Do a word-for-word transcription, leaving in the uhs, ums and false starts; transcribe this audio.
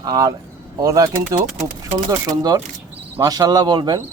আর ওরা কিন্তু খুব সুন্দর সুন্দর, মাশাল্লাহ বলবেন।